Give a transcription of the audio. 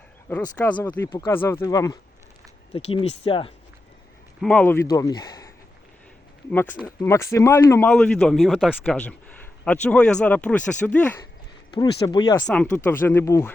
Розказувати і показувати вам такі місця маловідомі. Максимально маловідомі, отак скажемо. А чого я зараз пруся сюди? Пруся, бо я сам тут вже не був.